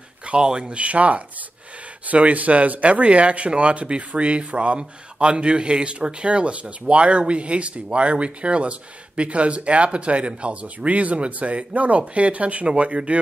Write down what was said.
calling the shots. So he says, every action ought to be free from undue haste or carelessness. Why are we hasty? Why are we careless? Because appetite impels us. Reason would say, no, no, pay attention to what you're doing.